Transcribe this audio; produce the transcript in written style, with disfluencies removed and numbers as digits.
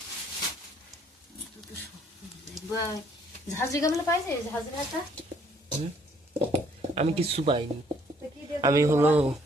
ঝাঁঝরি গামলা পাইছে? ঝাঁঝরি হাতা। আমি কিছু পাইনি। আমি হলো।